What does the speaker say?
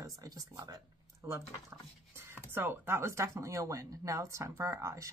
I just love it. I love duochrome. So that was definitely a win. Now it's time for our eyeshadow.